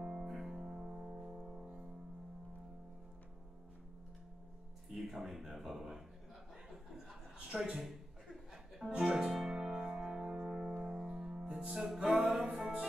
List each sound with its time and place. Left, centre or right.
0.1 s music: centre
4.9 s speech: centre
7.3 s a sound: right
7.8 s chuckle: centre
9.0 s music: centre
12.1 s music: centre